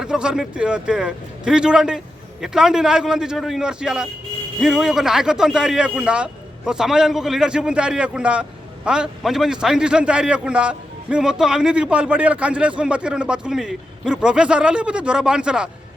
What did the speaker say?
చరిత్ర ఒకసారి మీరు తిరిగి చూడండి. ఎట్లాంటి నాయకులు అందించినటువంటి యూనివర్సిటీ అలా మీరు ఒక నాయకత్వం తయారు చేయకుండా, ఒక సమాజానికి ఒక లీడర్షిప్ని తయారు చేయకుండా, మంచి మంచి సైంటిస్టులను తయారు చేయకుండా మీరు మొత్తం అవినీతికి పాల్పడి అలా కంచెలేసుకొని బతికే రెండు బతుకులు మీ. మీరు ప్రొఫెసర్లా లేకపోతే దొర బానిసలా?